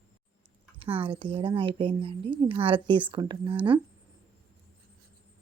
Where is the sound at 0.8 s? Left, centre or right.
Centre.